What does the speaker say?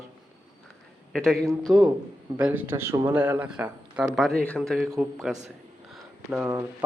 এটা কিন্তু ব্যারিস্টার সুমনের এলাকা, তার বাড়ি এখান থেকে খুব কাছে। না।